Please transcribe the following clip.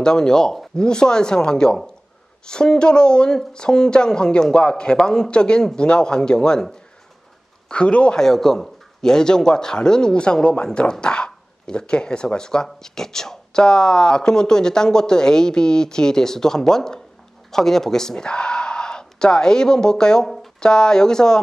정답은요, 우수한 생활 환경, 순조로운 성장 환경과 개방적인 문화 환경은 그로 하여금 예전과 다른 우상으로 만들었다. 이렇게 해석할 수가 있겠죠. 자, 그러면 또 이제 딴 것들 A, B, D에 대해서도 한번 확인해 보겠습니다. 자, A번 볼까요? 자, 여기서.